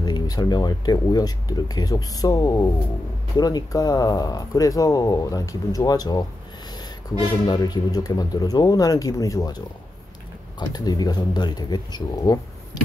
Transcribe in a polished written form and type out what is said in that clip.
선생님이 설명할 때 오형식들을 계속 써. 그러니까 그래서 난 기분 좋아져. 그것은 나를 기분 좋게 만들어줘. 나는 기분이 좋아져. 같은 의미가 전달이 되겠죠.